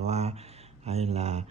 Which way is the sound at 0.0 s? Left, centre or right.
Centre.